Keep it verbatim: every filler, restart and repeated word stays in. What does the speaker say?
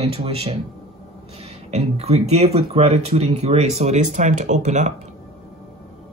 Intuition. And give with gratitude and grace. So it is time to open up.